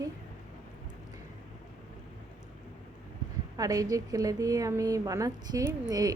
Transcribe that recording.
আর এই যে কেলে দিয়ে আমি বানাচ্ছি,